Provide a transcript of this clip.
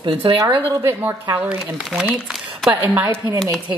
So they are a little bit more calorie and points, but in my opinion, they taste